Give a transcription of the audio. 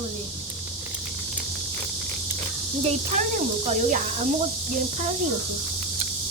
근데 이 파란색은 뭘까? 여기 아무것, 여기 파란색이 없어.